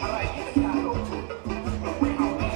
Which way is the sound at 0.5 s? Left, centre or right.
Centre.